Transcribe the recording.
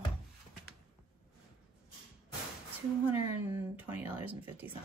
$220.50.